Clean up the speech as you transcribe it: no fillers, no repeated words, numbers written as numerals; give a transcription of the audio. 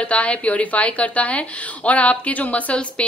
करता है, प्योरीफाई करता है और आपके जो मसल्स।